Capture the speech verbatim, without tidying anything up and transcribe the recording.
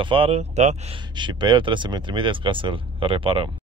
Afară, da? Și pe el trebuie să mi-l trimiteți ca să-l reparăm.